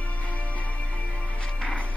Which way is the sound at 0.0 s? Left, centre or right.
Left.